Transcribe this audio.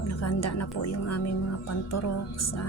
Nakahanda na po yung aming mga panturok sa